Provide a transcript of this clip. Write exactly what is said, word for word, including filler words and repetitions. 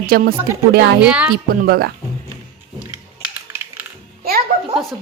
मज्जा मस्ती पुढे आहे, ती पण बघा. कसं.